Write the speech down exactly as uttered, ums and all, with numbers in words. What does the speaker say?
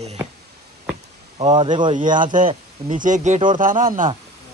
और देखो ये यहाँ से नीचे एक गेट और था ना अन्ना।